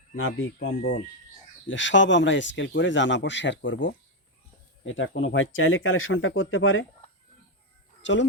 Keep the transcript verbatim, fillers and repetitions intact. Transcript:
নাভি, কম্বল, এগুলো সব আমরা স্কেল করে জানাবো, শেয়ার করব। এটা কোনো ভাই চাইলে কালেকশনটা করতে পারে। চলুন।